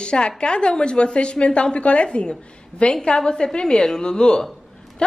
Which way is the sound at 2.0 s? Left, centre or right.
Left.